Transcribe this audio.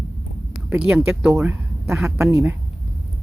ไปเลี้ยงจักโตนะ ตาฮักปานนี้ไหม